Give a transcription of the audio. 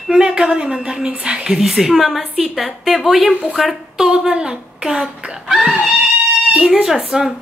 Me acaba de mandar mensaje. ¿Qué dice? Mamacita, te voy a empujar toda la caca. Tienes razón.